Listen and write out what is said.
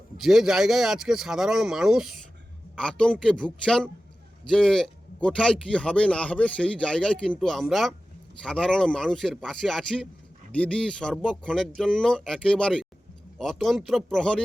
যে জায়গায় আজকে সাধারণ মানুষ আতঙ্কে ভুগছেন যে কোথায় কি হবে না হবে, সেই জায়গায় কিন্তু আমরা সাধারণ মানুষের পাশে আছি। দিদি সর্বক্ষণের জন্য একেবারে অতন্ত্র প্রহরী।